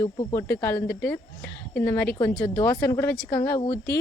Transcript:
உப்பு போட்டு கலந்துட்டு இந்த மாதிரி கொஞ்சம் தோசைன்னு கூட வச்சுக்கோங்க, ஊற்றி.